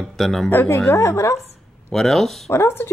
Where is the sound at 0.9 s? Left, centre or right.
Left.